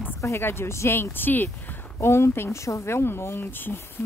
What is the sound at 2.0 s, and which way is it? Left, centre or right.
Speech, left.